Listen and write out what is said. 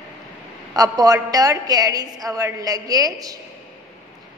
A porter carries our luggage.